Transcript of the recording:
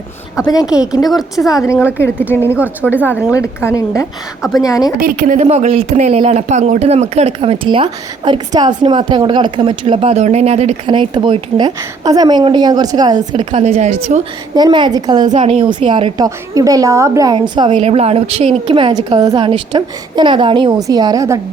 അപ്പോൾ ഞാൻ കേക്കിന്റെ കുറച്ച് സാധനങ്ങളൊക്കെ എടുത്തിട്ടുണ്ട്. ഇനി കുറച്ചുകൂടി സാധനങ്ങൾ എടുക്കാനുണ്ട്. അപ്പോൾ ഞാൻ അതിരിക്കുന്നത് മുകളിലത്തെ നിലയിലാണ്. അപ്പോൾ അങ്ങോട്ട് നമുക്ക് കിടക്കാൻ പറ്റില്ല, അവർക്ക് സ്റ്റാഫ്സിന് മാത്രമേ അങ്ങോട്ട് കടക്കാൻ പറ്റുള്ളൂ. അപ്പോൾ അതുകൊണ്ട് തന്നെ അത് എടുക്കാനായിട്ട് പോയിട്ടുണ്ട്. ആ സമയം കൊണ്ട് ഞാൻ കുറച്ച് കളേഴ്സ് എടുക്കാമെന്ന് വിചാരിച്ചു. ഞാൻ മാജിക് കളേഴ്സാണ് യൂസ് ചെയ്യാറ് കേട്ടോ. ഇവിടെ എല്ലാ ബ്രാൻഡ്സും അവൈലബിൾ ആണ്. പക്ഷേ എനിക്ക് മാജിക് കളേഴ്സാണ് ഇഷ്ടം. ഞാൻ അതാണ് യൂസ് ചെയ്യാറ്. അത്.